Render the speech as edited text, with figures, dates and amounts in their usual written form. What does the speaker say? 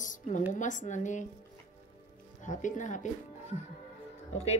Mangumas na ni. Hapit na hapit. Okay.